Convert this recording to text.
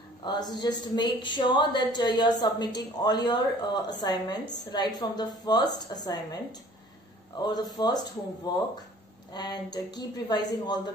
So just make sure that you are submitting all your assignments right from the first assignment or the first homework, and keep revising all the